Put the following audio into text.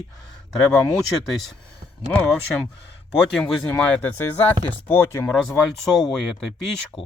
Треба мучитись. Ну, в общем, потім ви знімаєте цей захист, потім розвальцовуєте пічку.